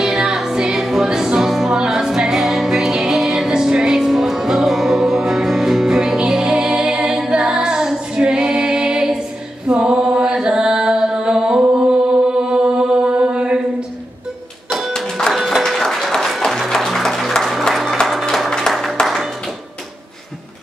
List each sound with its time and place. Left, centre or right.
0.0 s music: centre
9.7 s mantra: centre
11.8 s music: right
14.9 s music: centre
15.3 s music: centre
17.4 s applause: centre
18.3 s music: centre
18.7 s a sound: centre
19.0 s clapping: centre